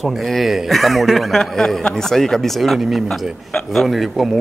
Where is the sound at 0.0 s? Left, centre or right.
Centre.